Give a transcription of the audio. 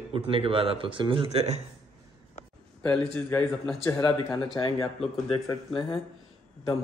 उठने के बाद आप लोग से मिलते हैं। पहली चीज़ गाइज अपना चेहरा दिखाना चाहेंगे आप लोग को, देख सकते हैं एकदम।